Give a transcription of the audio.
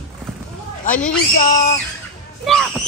Ali Rıza.